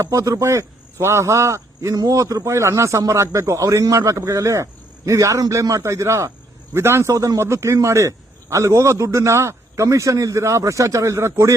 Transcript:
70 ರೂಪಾಯಿ ಸ್ವಾಹ, ಇನ್ 30 ರೂಪಾಯಿ ಅನ್ನ ಸಾಂಬಾರ್ ಹಾಕ್ಬೇಕು. ಅವ್ರು ಹೆಂಗ್ ಮಾಡ್ಬೇಕು ಅಲ್ಲಿ? ನೀವ್ ಯಾರನ್ನ ಬ್ಲೇಮ್ ಮಾಡ್ತಾ ಇದ್ದೀರಾ? ವಿಧಾನಸೌಧನ್ ಮೊದಲು ಕ್ಲೀನ್ ಮಾಡಿ. ಅಲ್ಲಿಗೆ ಹೋಗೋ ದುಡ್ಡನ್ನ ಕಮಿಷನ್ ಇಲ್ದಿರಾ, ಭ್ರಷ್ಟಾಚಾರ ಇಲ್ದಿರಾ ಕೊಡಿ.